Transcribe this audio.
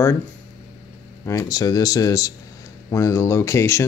Right, so this is one of the locations.